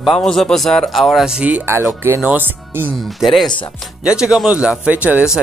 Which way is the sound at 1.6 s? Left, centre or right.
Right.